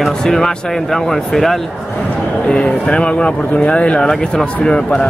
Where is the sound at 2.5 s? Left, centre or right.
Left.